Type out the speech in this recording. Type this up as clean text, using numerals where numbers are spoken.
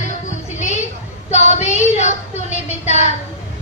বুঝলে তবেই রক্ত নেবে তার।